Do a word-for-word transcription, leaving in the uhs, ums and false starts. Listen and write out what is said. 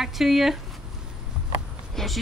To you. Here she's.